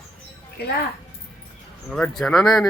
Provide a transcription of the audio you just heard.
ಕಿಲ. ಅವಾಗ ಜನನೇ.